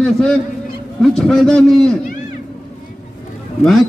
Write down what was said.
से कुछ फायदा नहीं है।